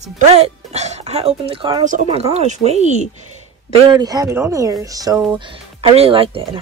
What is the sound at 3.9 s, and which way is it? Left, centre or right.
Speech, centre.